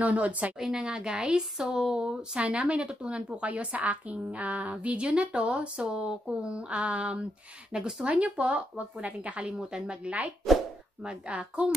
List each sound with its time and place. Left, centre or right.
0.0 s a woman's voice: right
0.6 s speech: centre
3.4 s a woman's voice: right
5.0 s speech: right
7.7 s a woman's voice: right
9.5 s a woman's voice: centre
9.8 s speech: right